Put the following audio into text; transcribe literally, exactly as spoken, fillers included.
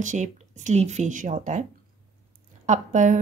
Shaped sleeve fascia होता है। अपर।